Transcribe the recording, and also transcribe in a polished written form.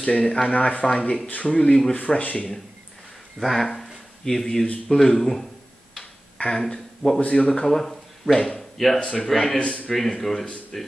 And I find it truly refreshing that you've used blue and what was the other colour? Red. Yeah, so green is good. It's